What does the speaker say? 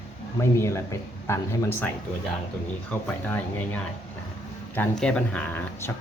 ไม่มีอะไรไปตันให้มันใส่ตัวยางตัวนี้เข้าไปได้ง่ายๆนะฮะการแก้ปัญหาชัก